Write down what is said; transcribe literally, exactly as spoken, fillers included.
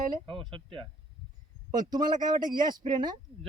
हो, सत्य आहे. पण तुम्हाला काय वाटतं की या स्प्रेनं?